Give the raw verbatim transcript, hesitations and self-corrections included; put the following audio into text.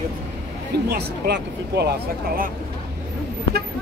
E nossa placa ficou lá, será que tá lá?